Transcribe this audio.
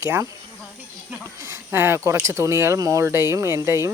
കുറച്ച് തുണികൾ മോളുടെയും എന്റെയും.